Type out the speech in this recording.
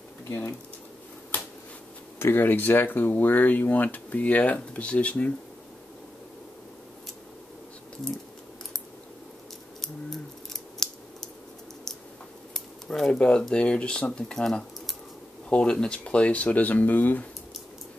Beginning. Figure out exactly where you want to be at, the positioning. Something right about there, just something kind of hold it in its place so it doesn't move.